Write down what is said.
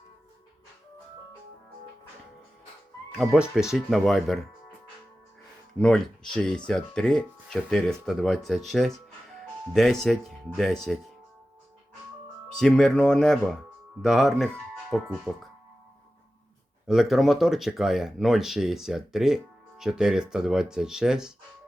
Або ж пишіть на Viber 063 426 10 10. Всім мирного неба та гарних покупок. Електромотор чекає 063 426.